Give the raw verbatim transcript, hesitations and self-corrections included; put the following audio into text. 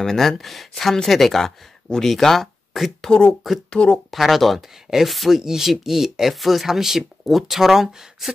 삼 세대가 우리가 그토록 그토록 바라던 에프 이십이, 에프 삼십오처럼.